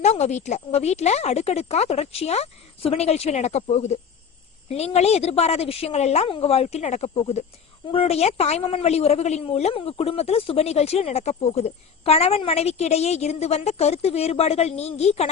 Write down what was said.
தான் உங்க வீட்டுல அடுக்கடுக்கா தொடர்ச்சியா சுப நிகழ்ச்சிகள் நடக்க போகுது. நீங்களே எதிர்பாராத விஷயங்கள் எல்லாம் உங்க வாழ்க்கையில் நடக்க போகுது. உங்களுடைய தாய்மாமன் வழி உறவுகளின் மூலம் உங்க குடும்பத்துல சுப நிகழ்ச்சிகள் நடக்க போகுது. கணவன் மனைவிக்கு இடையே இருந்து வந்த கருத்து வேறுபாடுகள் நீங்கி